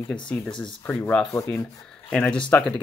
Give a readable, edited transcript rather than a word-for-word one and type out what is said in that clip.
You can see this is pretty rough looking, and I just stuck it together.